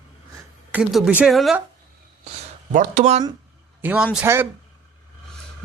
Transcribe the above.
কিন্তু বিষয় হলো, বর্তমান ইমাম সাহেব।